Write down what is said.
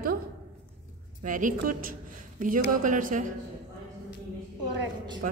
તો very good. બીજો કયો કલર છે? ઓરેન્જ.